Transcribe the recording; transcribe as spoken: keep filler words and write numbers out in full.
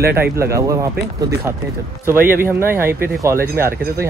Type लगा हुआ है वहाँ पे, तो दिखाते हैं चलो। तो भाई अभी हम ना यहीं पे थे, कॉलेज में आ रखे थे, तो।